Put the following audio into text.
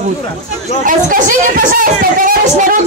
Скажите, пожалуйста, товарищ народный.